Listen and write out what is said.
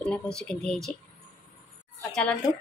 କହୁଛି କେମିତି ହେଇଛି। ଆଉ ଚାଲନ୍ତୁ।